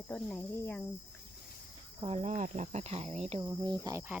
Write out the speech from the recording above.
ต้นไหนที่ยัง พอรอดเราก็ถ่ายไว้ดูมีสายพันธุ์